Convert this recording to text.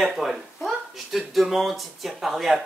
À Paul. Quoi? Je te demande si tu as parlé à